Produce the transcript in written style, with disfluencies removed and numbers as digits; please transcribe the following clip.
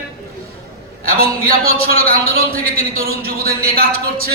এবং নিরাপদ সড়ক আন্দোলন থেকে তিনি তরুণ যুবদের নিয়ে কাজ করছেন।